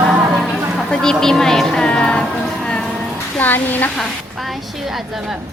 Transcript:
สวัสดีปีใหม่ค่ะขอบคุณค่ะ ร้านนี้นะคะ ป้ายชื่ออาจจะแบบ